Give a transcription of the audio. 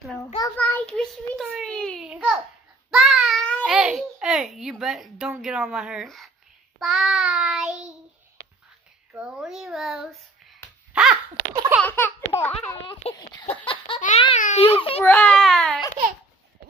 No. Go 5, 3, 3. Go. Bye. Hey, you bet don't get on my hair. Bye. Goldie Rose. You brat.